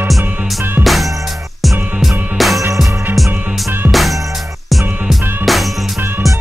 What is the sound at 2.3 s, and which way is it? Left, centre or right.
Music, centre.